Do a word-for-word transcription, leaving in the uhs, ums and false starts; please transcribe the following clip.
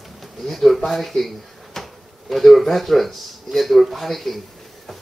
And yet they were panicking. You know, they were veterans, and yet they were panicking.